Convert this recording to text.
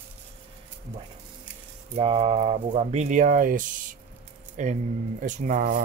Bueno, la bugambilia es una